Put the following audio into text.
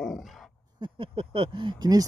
Can you